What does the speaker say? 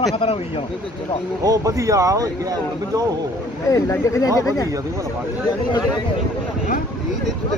ओ, बधिया होई गया, हुण जो हो। ए, दिख जा, दिख जा। बधिया, तू भला।